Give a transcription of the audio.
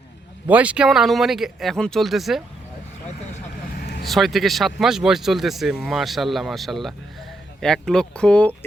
বয়স কেমন আনুমানিক এখন চলতেছে? 6 থেকে 7 মাস বয়স চলতেছে। মাশাল্লাহ মাশাল্লাহ। 1 লক্ষ।